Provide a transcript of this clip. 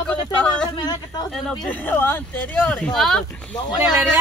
Porque tengo enfermedad que todos en los videos anteriores. No, debería.